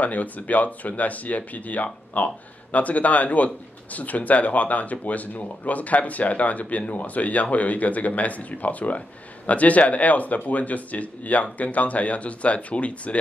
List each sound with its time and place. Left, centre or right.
0.0 s speech: left